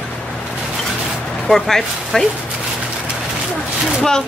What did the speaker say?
Four pipe plate? Well,